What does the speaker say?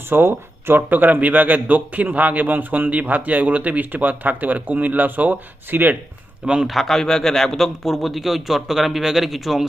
সহ চট্টগ্রাম বিভাগের দক্ষিণ ভাগ এবং সন্দ্বীপ, হাতিয়া এগুলোতে বৃষ্টিপাত থাকতে পারে। কুমিল্লা সহ সিলেট এবং ঢাকা বিভাগের একদম পূর্ব দিকে ওই চট্টগ্রাম বিভাগের কিছু অংশ।